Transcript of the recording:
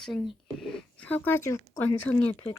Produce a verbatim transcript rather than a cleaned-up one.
사과죽 완성해 볼.